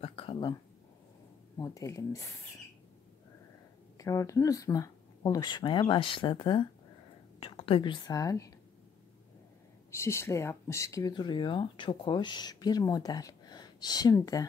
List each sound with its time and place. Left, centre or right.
0.0 s speech: left
1.6 s speech: centre
4.0 s speech: centre
9.8 s speech: centre